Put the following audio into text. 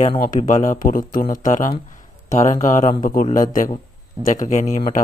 අනුව අපි බලාපොරොත්තු වුණ තරම් තරඟ ආරම්භ ගොල්ලක් දැක ගැනීමට.